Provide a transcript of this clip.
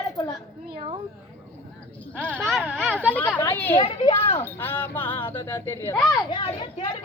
சொல்லுங்க. தேடுவியா? ஆமா, அதான் தெரியாது. ஏன் அடியே தேடு.